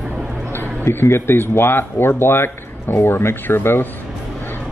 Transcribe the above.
You can get these white or black or a mixture of both.